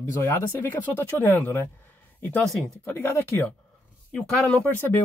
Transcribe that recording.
Bisoiada, você vê que a pessoa tá te olhando, né? Então assim, tem que ficar ligado aqui, ó. E o cara não percebeu.